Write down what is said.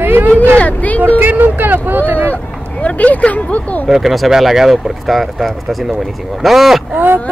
Yo ni la tengo. ¿Por qué nunca lo puedo tener? ¿Por qué yo tampoco? Pero que no se vea halagado porque está siendo buenísimo. ¡No! Oh,